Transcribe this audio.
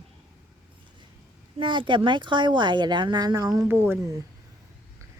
น่าจะไม่ค่อยไหวแล้วนะน้องบุญ